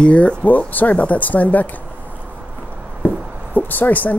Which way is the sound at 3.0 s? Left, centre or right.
Left.